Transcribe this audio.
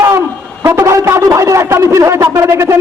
গতকাল কাজী ভাইদের একটা মিছিল হয়েছে, আপনারা দেখেছেন।